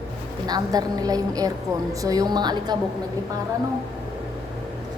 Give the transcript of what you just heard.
Pinaandar nila yung aircon. So yung mga alikabok naglipara, no.